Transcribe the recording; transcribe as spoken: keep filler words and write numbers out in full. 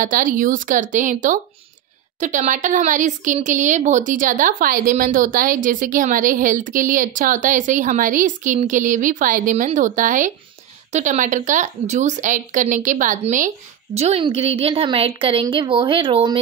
लगातार यूज़ करते हैं तो। तो टमाटर हमारी स्किन के लिए बहुत ही ज़्यादा फ़ायदेमंद होता है। जैसे कि हमारे हेल्थ के लिए अच्छा होता है, ऐसे ही हमारी स्किन के लिए भी फ़ायदेमंद होता है। तो टमाटर का जूस ऐड करने के बाद में जो इंग्रेडिएंट हम ऐड करेंगे वो है रो।